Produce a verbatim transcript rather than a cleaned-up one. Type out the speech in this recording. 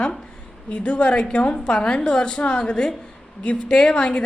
இது வரைக்கும் பன்னெண்டு வருஷம் ஆகுது, கிஃப்டே வாங்கி.